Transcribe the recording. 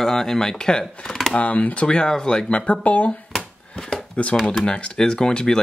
In my kit. So we have like my purple. This one we'll do next is going to be